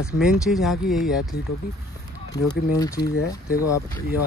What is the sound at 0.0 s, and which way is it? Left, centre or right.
Speech, centre.